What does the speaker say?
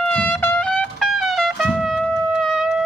(no speech)